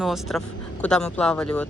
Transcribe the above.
Остров, куда мы плавали вот.